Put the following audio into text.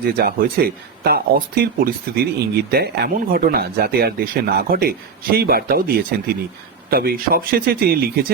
যে যা হয়েছে তা অস্থির পরিস্থিতির ইঙ্গিত দেয়, এমন ঘটনা যাতে আর দেশে না ঘটে সেই বার্তাও দিয়েছেন তিনি। তবে সবশেষে তিনি লিখেছেন।